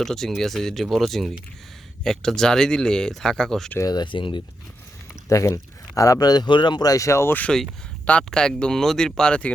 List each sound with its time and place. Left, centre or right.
0.0 s speech: centre
3.8 s speech: left
5.3 s speech: left
6.9 s speech: left
7.3 s speech: left